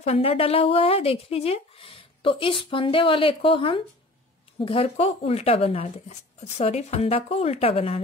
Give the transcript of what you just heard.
फंदा डाला हुआ है, देख लीजिए। तो इस फंदे वाले को हम घर को उल्टा बना दें, सॉरी फंदा को उल्टा बना।